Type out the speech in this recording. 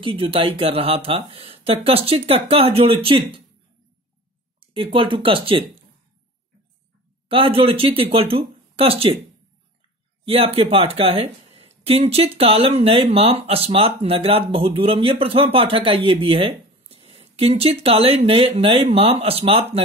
की जुताई कर रहा था। तो कश्चित का कह जोड़ चित इक्वल टू कश्चित, कह जोड़ चित इक्वल टू कश्चित, ये आपके पाठ का है। किंचित कालम नए माम अस्मात् नगरात बहुदूरम, ये प्रथम पाठ का ये भी है। किंचित काले नए माम अस्मात्।